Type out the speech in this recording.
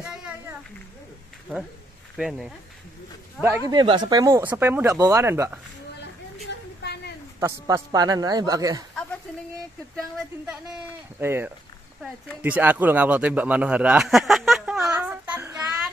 Hah? Bene. Mbak, iki piye, Mbak? Sepemu ndak bawanan, Mbak? Tas pas panen ae, Mbak, kayak. Apa jenenge gedang wis dientekne Eh, bajing. Di aku lho ngupload Mbak Manohara. Setan.